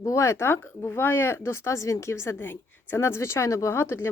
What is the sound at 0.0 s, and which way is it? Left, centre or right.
Speech, left.